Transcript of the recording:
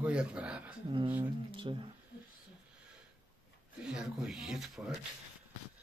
گوٚو یَتھ برابر۔ صحیح۔ یَتھ گوٚو یِتھ پٲٹھۍ۔